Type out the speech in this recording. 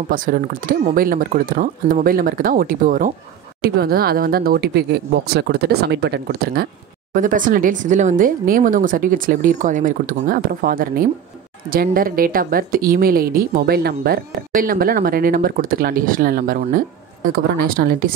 Password ஒன்று கொடுத்துட்டு mobile number கொடுத்துரும். அந்த மொபைல் நம்பருக்கு தான் ஓடிபி வரும். ஓடிபி வந்து அதை வந்து அந்த ஓடிபி பாக்ஸில் கொடுத்துட்டு சப்மிட் பட்டன் கொடுத்துருங்க. இப்போ வந்து பர்சனல் டீடைல்ஸ் இதில் வந்து நேம் வந்து உங்கள் சர்டிஃபிகேட்ஸில் எப்படி இருக்கோ அதே மாதிரி கொடுத்துக்கோங்க. அப்புறம் father name, gender, date of birth, email ID, mobile number. Mobile நம்பரில் நம்ம ரெண்டு நம்பர் கொடுத்துக்கலாம், அடிஷ்னல் நம்பர் ஒன்று. அதுக்கப்புறம் நேஷ்னாலிட்டி.